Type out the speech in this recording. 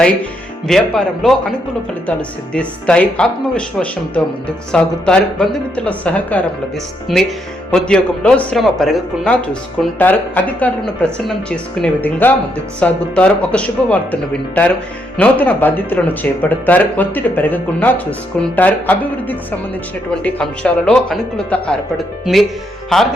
వ్యాపారంలో అనుకూల ఫలితాలు సిద్ధిస్తాయి. ఆత్మవిశ్వాసంతో ముందుకు సాగుతారు. బంధుమిత్రుల సహకారం లభిస్తుంది. ఉద్యోగంలో శ్రమ పెరగకుండా చూసుకుంటారు. అధికారులను ప్రసన్నం చేసుకునే విధంగా ముందుకు సాగుతారు. ఒక శుభవార్తను వింటారు. నూతన బాధ్యతలను చేపడతారు. ఒత్తిడి పెరగకుండా చూసుకుంటారు. అభివృద్ధికి సంబంధించినటువంటి అంశాలలో అనుకూలత ఏర్పడుతుంది. ఆర్థిక